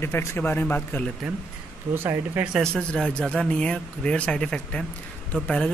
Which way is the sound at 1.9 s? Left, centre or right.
Right.